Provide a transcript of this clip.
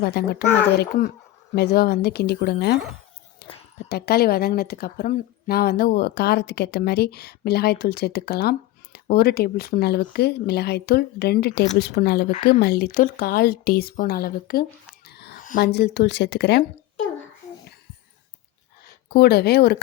வதங்கட்டும். அது வரைக்கும் மெதுவாக வந்து கிண்டி கொடுங்க. இப்போ தக்காளி வதங்கினதுக்கப்புறம் நான் வந்து காரத்துக்கு ஏற்ற மாதிரி மிளகாய்த்தூள் சேர்த்துக்கலாம். 1 டேபிள் ஸ்பூன் அளவுக்கு மிளகாய்த்தூள், 2 டேபிள் ஸ்பூன் அளவுக்கு மல்லித்தூள், 1/4 டீஸ்பூன் அளவுக்கு மஞ்சள் தூள் சேர்த்துக்கிறேன். கூடவே ஒரு